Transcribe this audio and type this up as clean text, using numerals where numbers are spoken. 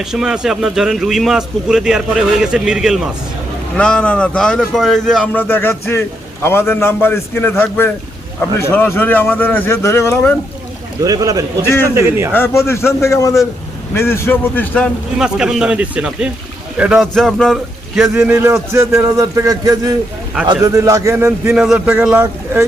এক সময় আছে আপনার ধরেন রুই মাছ পুকুরে দেওয়ার পরে হয়ে গেছে মৃগেল মাছ। না না না, তাহলে কয় এই যে আমরা দেখাচ্ছি, আমাদের নাম্বার স্ক্রিনে থাকবে, আপনি সরাসরি আমাদের এসে ধরে ফেলাবেন। ধরে ফেলাবেন প্রতিষ্ঠান থেকে নিয়ে? হ্যাঁ, প্রতিষ্ঠান থেকে, আমাদের নিজস্ব প্রতিষ্ঠান। রুই মাছ কেমন দামে দিচ্ছেন আপনি? এটা হচ্ছে আপনার কেজি নিলে হচ্ছে 1500 টাকা কেজি, আর যদি লাখে নেন 3000 টাকা লাখ। এই।